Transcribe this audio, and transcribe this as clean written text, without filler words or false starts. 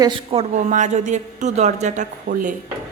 শেষ করব, মা যদি একটু দরজাটা খোলে।